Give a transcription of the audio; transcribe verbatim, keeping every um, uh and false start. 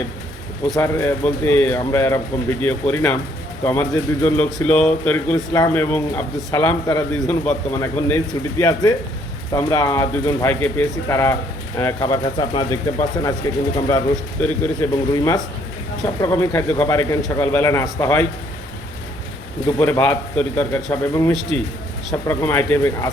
প্রচার বলতে আমরা এরকম ভিডিও করি না। তো আমার যে দুজন লোক ছিল তরিকুল ইসলাম এবং আব্দুল সালাম, তারা দুইজন বর্তমান এখন নেই, ছুটিতে আছে। তো আমরা দুজন ভাইকে পেয়েছি, তারা খাবার খাচ্ছে, আপনারা দেখতে পাচ্ছেন। আজকে কিন্তু আমরা রোস্ট তৈরি করেছি এবং রুই মাছ, সব রকমের খাদ্য খাবার। এখানে সকালবেলা নাস্তা হয়, দুপুরে ভাত, তরি তরকারি সব এবং মিষ্টি, সব রকম আইটেম।